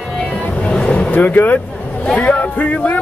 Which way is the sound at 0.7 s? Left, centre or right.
Left.